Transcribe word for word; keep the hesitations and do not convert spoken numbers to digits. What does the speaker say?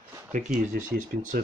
Какие здесь есть пинцеты?